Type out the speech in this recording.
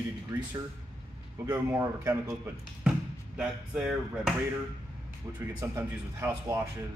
Degreaser. We'll go more over chemicals, but that's there. Red Raider, which we can sometimes use with house washes.